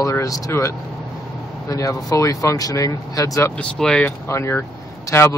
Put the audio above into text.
There is to it. Then you have a fully functioning heads-up display on your tablet.